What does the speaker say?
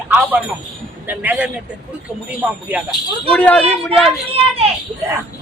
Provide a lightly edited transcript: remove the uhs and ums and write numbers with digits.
ஆபரணம், இந்த நகை நட்டை கொடுக்க முடியுமா முடியாதா? முடியாது, முடியாது. முடியாது.